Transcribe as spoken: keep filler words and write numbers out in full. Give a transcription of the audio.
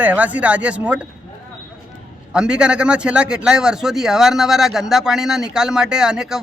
રહેવાસી રાજેશ મોટ. અંબિકાનગરમાં છેલ્લા કેટલાય વર્ષોથી અવારનવાર આ ગંદા પાણીના નિકાલ માટે અનેક.